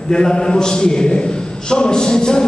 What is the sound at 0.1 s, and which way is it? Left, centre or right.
A man's voice, centre.